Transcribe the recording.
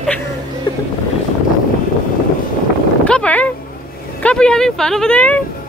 Copper? Copper, you having fun over there?